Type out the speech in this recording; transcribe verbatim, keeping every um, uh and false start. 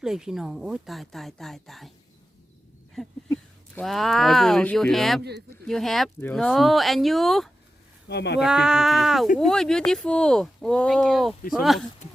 เลยพี่น้อง โอ้ยตายตายตายตาย ว้าว you have you have no and you? ว้าวอุ้ย beautiful โอ้ It's almost.